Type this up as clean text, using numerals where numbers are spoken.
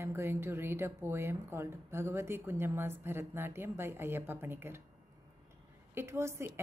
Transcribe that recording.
I'm going to read a poem called Bhagavathy Kunjamma's Bharatanatyam by Ayyappa Paniker. It was the